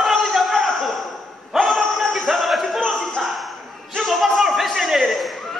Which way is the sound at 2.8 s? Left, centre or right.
Centre.